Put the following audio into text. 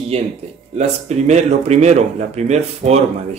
Siguiente, la primera forma de